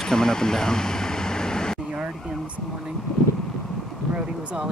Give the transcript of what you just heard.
Coming up and down. The yard again this morning. Rhodey was all